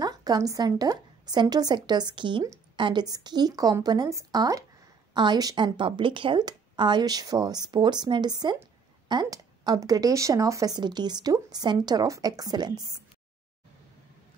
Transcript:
Comes under Central Sector Scheme and its key components are Ayush and Public Health, Ayush for Sports Medicine, and upgradation of facilities to Center of Excellence.